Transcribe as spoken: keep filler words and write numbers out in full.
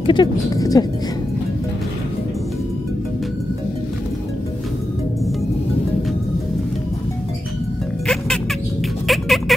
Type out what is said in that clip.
Kecek, kecek.